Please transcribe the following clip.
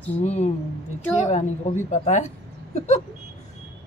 देखिए रानी को भी पता है।